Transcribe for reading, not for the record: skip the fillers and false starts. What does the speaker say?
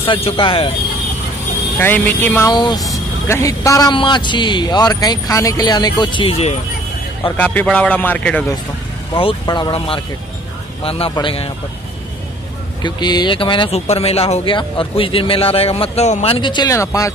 सज चुका है, कहीं मिकी माउस, कहीं तारा माछी और कहीं खाने के लिए अनेकों चीजें। और काफी बड़ा बड़ा मार्केट है दोस्तों, बहुत बड़ा बड़ा मार्केट मानना पड़ेगा यहाँ पर, क्योंकि एक महीना से ऊपर मेला हो गया और कुछ दिन मेला रहेगा, मतलब मान के चले ना 5।